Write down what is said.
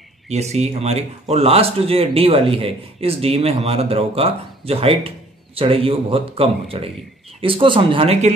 ये सी हमारी, और लास्ट जो डी वाली है, इस डी में हमारा द्रव का जो हाइट चढ़ेगी वो बहुत कम हो चढ़ेगी। इसको समझाने के